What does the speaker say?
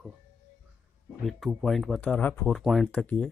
अभी 2 पॉइंट बता रहा है, 4 पॉइंट तक ये।